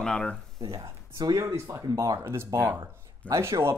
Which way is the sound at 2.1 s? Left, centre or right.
Right.